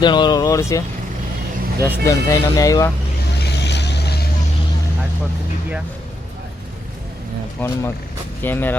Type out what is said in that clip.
જસદણ વાળો રોડ છે. જસદણ થઈને અમે આવ્યા, રાજકોટ પૂગી ગયા. ફોનમાં કેમેરા.